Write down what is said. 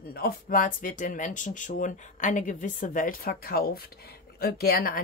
Oftmals wird den Menschen schon eine gewisse Welt verkauft, gerne.